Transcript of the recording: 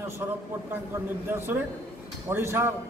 ଶରତ ପଟ୍ଟନାୟକଙ୍କ ନିର୍ଦ୍ଦେଶରେ ଓଡ଼ିଶାର।